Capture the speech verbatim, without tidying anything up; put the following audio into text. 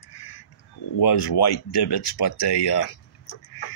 Was white divots, but they uh,